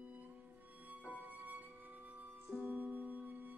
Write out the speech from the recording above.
(no speech)